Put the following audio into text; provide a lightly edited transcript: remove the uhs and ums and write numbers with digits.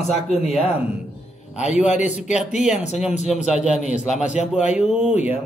Sake nih ya. Ayu Ade Sukerti yang senyum-senyum saja nih. Selamat siang Bu Ayu ya.